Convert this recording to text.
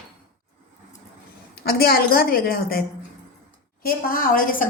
अगदी अलगद वेगळ्या होत आहेत. हे पहा, आवळ्याच्या.